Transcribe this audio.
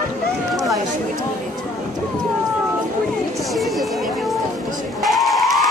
Olá, muito bonito.